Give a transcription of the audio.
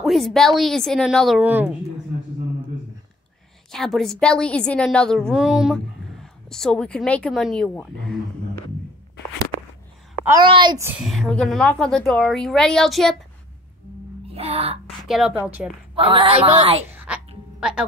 His belly is in another room. Yeah, but his belly is in another room, so we could make him a new one. All right, we're gonna knock on the door. Are you ready, El Chip? Yeah. Get up, El Chip. Where am I?